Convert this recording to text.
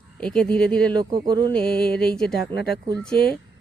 একে ধীরে ধীরে লক্ষ্য করুন, এর এই যে ঢাকনাটা খুলছে।